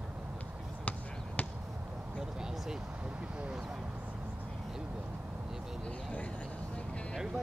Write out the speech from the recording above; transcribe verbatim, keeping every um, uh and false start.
That's what I say. Other people are Everybody. Everybody. Everybody.